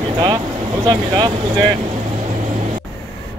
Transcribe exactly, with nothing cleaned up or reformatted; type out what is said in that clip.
감사합니다. 흑우제.